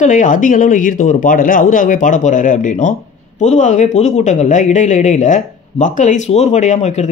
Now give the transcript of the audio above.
மக்களை அதிக அளவில் ஈர்த்த ஒரு பாடலை அவராகவே பாட போறாரு அப்படின்னும், பொதுவாகவே பொதுக்கூட்டங்களில் இடையில இடையில மக்களை சோர்வடையாமல் வைக்கிறதுக்கு.